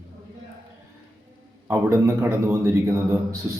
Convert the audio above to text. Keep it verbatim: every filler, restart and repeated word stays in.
അവിടുന്ന് കടന്നു വന്നിരിക്കുന്നത്.